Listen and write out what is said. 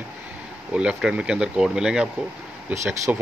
और left hand के अंदर कॉर्ड मिलेंगे आपको। जो सैक्सोफोन।